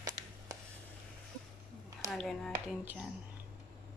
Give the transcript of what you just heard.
Halo natin dyan.